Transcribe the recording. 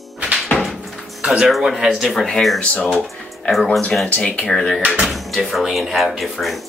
Because everyone has different hair, so everyone's going to take care of their hair differently and have different